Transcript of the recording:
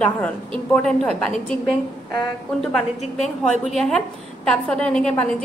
উদাহৰণ ইম্পৰ্টেণ্ট হয়। বাণিজ্যিক বেংক কোনটো বাণিজ্যিক বেংক হয় বুলি আহে, তাৰপিছতে এনেকৈ বাণিজ্যিক।